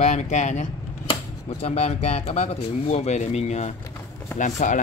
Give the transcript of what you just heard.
130k nhé. 130k các bác có thể mua về để mình làm thợ.